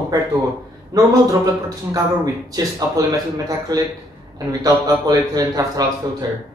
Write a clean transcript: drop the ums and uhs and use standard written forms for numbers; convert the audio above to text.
Compared to normal droplet protection cover with just a polymethyl methacrylate and without a polyethylene terephthalate filter.